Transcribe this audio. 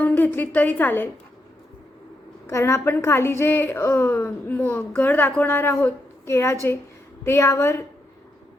घेतली तरी चालेल, कारण आपण खाली जे गर दाखवणार आहोत केळाचे ते यावर.